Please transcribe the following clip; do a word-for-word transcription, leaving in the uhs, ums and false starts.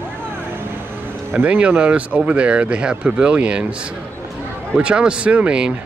And then you'll notice over there they have pavilions, which I'm assuming